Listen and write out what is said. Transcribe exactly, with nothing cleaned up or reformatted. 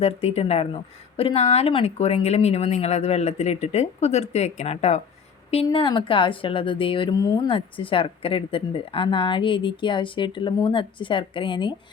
കുതിർത്തിയിട്ടുണ്ടായിരുന്നു. ഒരു നാല് മണിക്കൂറെങ്കിലും മിനിമം നിങ്ങളത് വെള്ളത്തിലിട്ടിട്ട് കുതിർത്തി വെക്കണം കേട്ടോ. പിന്നെ നമുക്ക് ആവശ്യമുള്ളത് ദേ ഒരു മൂന്നച്ച് ശർക്കര എടുത്തിട്ടുണ്ട്. ആ നാഴി അരിക്ക് ആവശ്യമായിട്ടുള്ള മൂന്നച്ച് ശർക്കര ഞാൻ.